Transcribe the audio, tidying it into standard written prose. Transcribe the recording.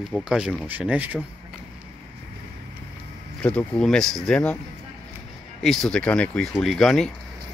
Ви покажеме уште нешто. Пред околу месец дена, исто така некои хулигани.